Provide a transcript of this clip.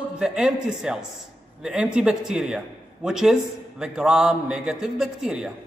The empty cells, the empty bacteria, which is the gram-negative bacteria.